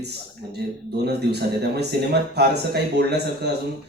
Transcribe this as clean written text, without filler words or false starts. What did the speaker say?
म्हणजे 2च दिवसात आहे, त्यामुळे सिनेमात फारसं काही बोलण्यासारखं अजून.